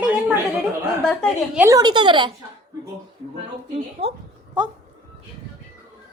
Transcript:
ಏನ್ ಮಾಡ್ದೆ ರೆಡಿ? ನೀನ್ ಬರ್ತಾ ಇದೀಯ? ಎಲ್ಲಿ ಹೊಡಿತಾ ಇದಾರೆ? ಹೋಗ್, ಹೋಗ್.